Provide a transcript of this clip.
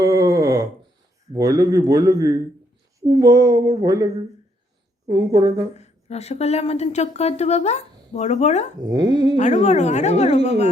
ভয় লাগে, ভয় লাগে, ও মা, আমার ভয় লাগে, ওরকম করে না। রসগোল্লার মতন চোখ কর তো বাবা, বড় বড়, আরো বড়, আরো বড় বাবা।